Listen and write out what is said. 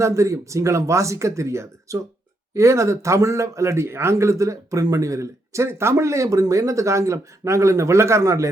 தான் தெரியும், சிங்களம் வாசிக்க தெரியாது. ஸோ ஏன் அதை தமிழில் இல்லாட்டி ஆங்கிலத்தில் பிரிண்ட் பண்ணி வரல? சரி, தமிழ்ல ஏன் பிரிண்ட் பண்ண, என்னத்துக்கு ஆங்கிலம்? நாங்கள் என்ன வெள்ளக்கார நாட்டில்?